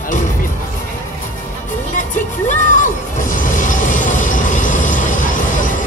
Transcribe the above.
Lunatic Glow!